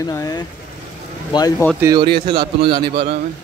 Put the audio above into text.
आए हैं, बारिश बहुत तेज़ हो रही है, ऐसे रात को जा नहीं पा रहा मैं।